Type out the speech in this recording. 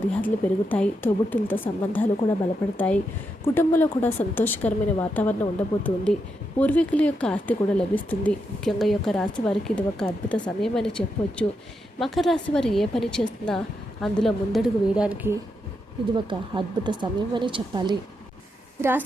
మర్యాదలు పెరుగుతాయి. తోబుట్టులతో సంబంధాలు కూడా బలపడతాయి. కుటుంబంలో కూడా సంతోషకరమైన వాతావరణం ఉండబోతుంది. పూర్వీకుల యొక్క ఆస్తి కూడా లభిస్తుంది. ముఖ్యంగా ఈ యొక్క రాశి వారికి ఇది ఒక అద్భుత సమయం అని చెప్పవచ్చు. మకర రాశి వారు ఏ పని చేస్తున్నా అందులో ముందడుగు వేయడానికి ఇది ఒక అద్భుత సమయం అని చెప్పాలి. రాశి.